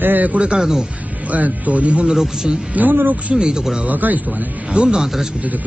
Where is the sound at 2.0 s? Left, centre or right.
Centre.